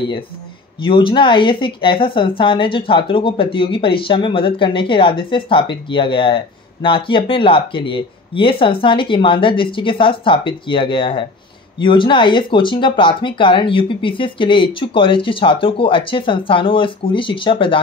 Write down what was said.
IAS। योजना IAS एक ऐसा संस्थान है जो छात्रों को प्रतियोगी परीक्षा में मदद करने के इरादे से स्थापित किया गया है, ना कि अपने लाभ के लिए। ये संस्थान एक ईमानदार दृष्टि के साथ स्थापित किया गया है। योजना IAS coaching का प्राथमिक कारण UPPCS के लिए इच्छुक कॉलेज के छात्रों को अच्छे संस्थानों और स्कूली शिक्षा प्रदान।